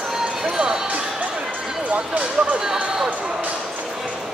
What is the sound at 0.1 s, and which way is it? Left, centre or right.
Basketball bounce, centre.